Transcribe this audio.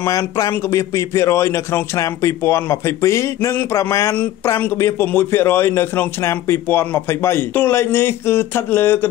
មាណ 5.2% នៅក្នុងឆ្នាំ2022 និងប្រមាណ 5.6% នៅក្នុងឆ្នាំ2023។ តួលេខនេះគឺស្ថិតលើក